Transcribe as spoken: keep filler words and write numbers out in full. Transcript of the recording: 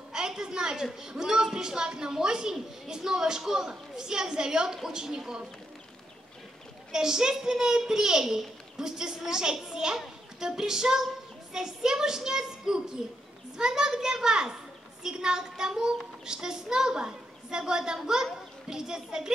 А это значит, вновь пришла к нам осень, и снова школа всех зовет учеников. Торжественные трели пусть услышат те, кто пришел совсем уж не от скуки. Звонок для вас, сигнал к тому, что снова за годом год придет согреть.